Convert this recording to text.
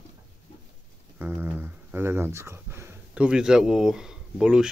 Elegancko. Tu widzę u Bolusia.